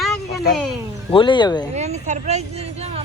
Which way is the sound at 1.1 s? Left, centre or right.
Centre.